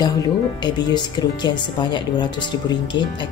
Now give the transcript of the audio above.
Dahulu, Abby Yus kerugian sebanyak RM200,000.